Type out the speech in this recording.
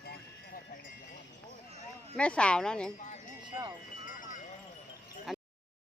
แม่สาวเนาะนี่